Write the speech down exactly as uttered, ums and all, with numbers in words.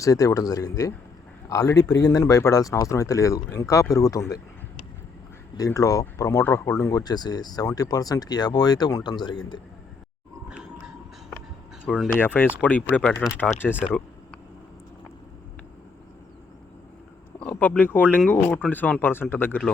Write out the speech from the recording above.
అయితే ఇవ్వడం జరిగింది. ఆల్రెడీ పెరిగిందని భయపడాల్సిన అవసరం అయితే లేదు, ఇంకా పెరుగుతుంది. దీంట్లో ప్రమోటర్ హోల్డింగ్ వచ్చేసి సెవెంటీ పర్సెంట్కి అబోవ్ అయితే ఉండటం జరిగింది. చూడండి, ఎఫ్ఐఎస్ కూడా ఇప్పుడే పెట్టడం స్టార్ట్ చేశారు. Public holding twenty seven percent దగ్గరలో.